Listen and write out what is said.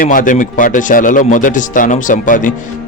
మాధ్యమిక పాఠశాలలో మొదటి స్థానం.